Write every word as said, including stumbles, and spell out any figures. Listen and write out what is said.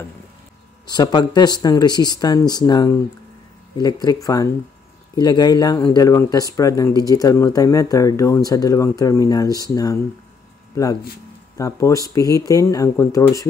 Sa pagtest ng resistance ng electric fan, ilagay lang ang dalawang test prod ng digital multimeter doon sa dalawang terminals ng plug. Tapos pihitin ang control switch.